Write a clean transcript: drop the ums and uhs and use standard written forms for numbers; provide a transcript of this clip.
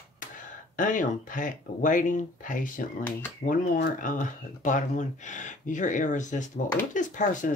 I am waiting patiently. One more bottom one. You're irresistible. Oh, this person